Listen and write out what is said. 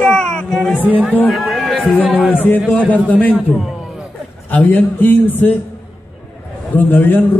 900, si de 900 apartamentos habían 15 donde habían.